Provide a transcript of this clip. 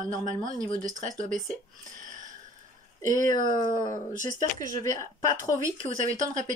Normalement, le niveau de stress doit baisser. Et j'espère que je vais pas trop vite, que vous avez le temps de répéter.